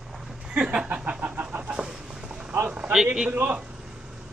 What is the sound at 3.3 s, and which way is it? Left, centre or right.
Speech, right.